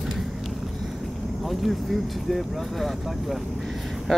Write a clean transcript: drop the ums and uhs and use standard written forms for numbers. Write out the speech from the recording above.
How do you feel today, brother Atakwa?